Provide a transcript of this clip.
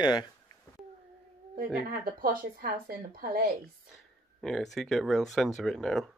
Yeah. We're going to have the poshest house in the place. Yeah, so you get a real sense of it now.